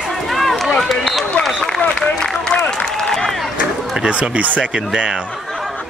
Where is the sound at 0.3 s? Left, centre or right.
Centre.